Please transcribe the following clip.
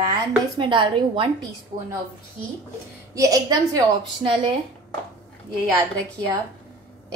मैं इसमें डाल रही हूँ 1 टीस्पून ऑफ घी। ये एकदम से ऑप्शनल है, ये याद रखिए आप।